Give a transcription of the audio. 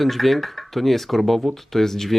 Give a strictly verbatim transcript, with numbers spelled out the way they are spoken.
Ten dźwięk to nie jest korbowód, to jest dźwięk.